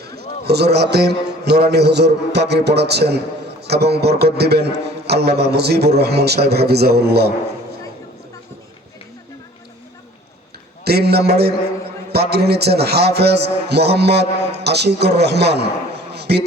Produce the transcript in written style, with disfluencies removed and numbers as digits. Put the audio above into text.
হুজুর হাতে নুরানি হুজুর পাগড়ি পড়াচ্ছেন এবং বরকত দিবেন আল্লামা মুজিবুর রহমান সাহেব হাফিজাহুল্লাহ। 3 নম্বরে পাগড়ি নিচ্ছেন হাফেজ মোহাম্মদ আশিকুর রহমান, পিতা।